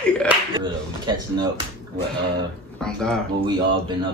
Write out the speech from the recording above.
We catching up with what we all been up.